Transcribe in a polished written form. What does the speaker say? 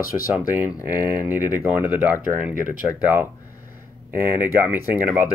With something and needed to go into the doctor and get it checked out. And it got me thinking about